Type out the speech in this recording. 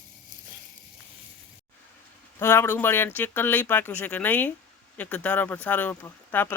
હવે આપણે ઉંબાડિયાને ચેક કરી લઈ પાક્યું છે કે નહીં. એક ધારા પર સારો એવો તાપ.